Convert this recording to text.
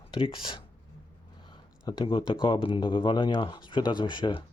Trix. Dlatego te koła będą do wywalenia. Sprzedadzą się.